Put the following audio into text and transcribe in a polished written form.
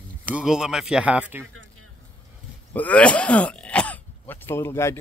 Google them if you have to. What's the little guy do?